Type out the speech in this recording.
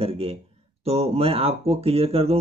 करके। तो मैं आपको क्लियर कर दूं।